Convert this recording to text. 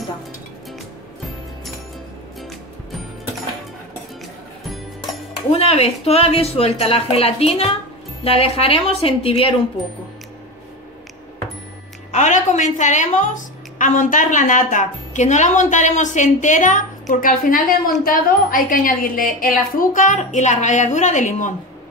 Una vez toda disuelta la gelatina, la dejaremos entibiar un poco. Ahora comenzaremos a montar la nata, que no la montaremos entera porque al final del montado hay que añadirle el azúcar y la ralladura de limón.